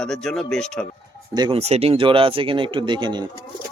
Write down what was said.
তাদের জন্য বেস্ট হবে। দেখুন সেটিং জোড়া আছে কিনা একটু দেখে নিন।